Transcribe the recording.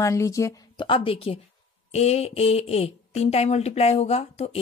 मान लीजिए। तो अब देखिए ए ए ए तीन टाइम मल्टीप्लाई होगा तो।